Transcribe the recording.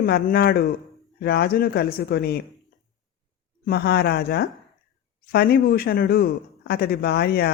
మర్నాడు రాజును కలుసుకొని, మహారాజా, ఫణిభూషణుడు అతడి భార్య